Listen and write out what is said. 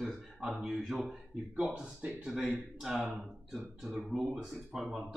Unusual. You've got to stick to the rule of 6.1.